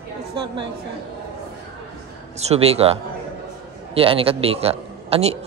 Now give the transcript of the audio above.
It's not my size. Too big เหรอ Yeah, อันนี้ก็ big อะอันนี้